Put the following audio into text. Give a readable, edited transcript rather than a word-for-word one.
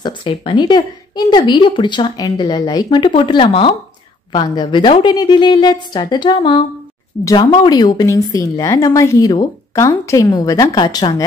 Subscribe பண்ணிட்டு இந்த video பிடிச்சா எண்டில் லைக் மட்டும் போட்டுடலாமா? வாங்க, without any delay let's start the drama. டிராமாவுடைய opening சீன்ல நம்ம ஹீரோ காங் டைமுவை தான் காட்டுறாங்க.